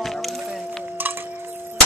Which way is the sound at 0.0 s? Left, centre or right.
Centre.